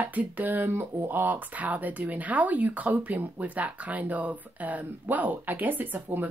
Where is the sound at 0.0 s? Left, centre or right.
Right.